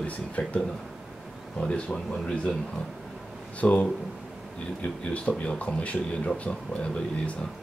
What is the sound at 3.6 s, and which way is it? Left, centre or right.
Speech, left.